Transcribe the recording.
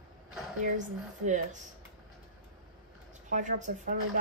Here's this. Supply drops are finally back.